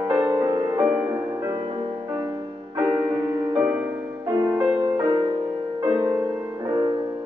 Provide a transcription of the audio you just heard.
(no speech)